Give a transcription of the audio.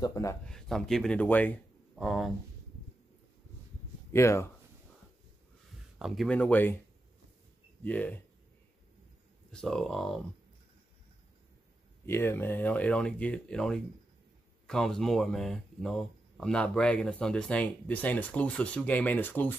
Up and so I'm giving it away. Yeah, I'm giving it away. Yeah. So yeah, man, it only comes more, man. You know, I'm not bragging or something. This ain't exclusive. Shoe Game ain't exclusive.